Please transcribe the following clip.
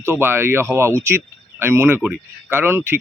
বা ইয়ে হওয়া উচিত আমি মনে করি। কারণ ঠিক।